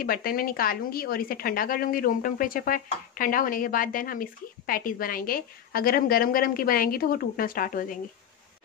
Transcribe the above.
बर्तन में निकालूंगी और इसे ठंडा कर लूँगी रूम टेम्परेचर पर। ठंडा होने के बाद then हम इसकी पैटीज़ बनाएंगे। अगर हम गरम गरम की बनाएंगे तो वो टूटना स्टार्ट हो जाएंगी।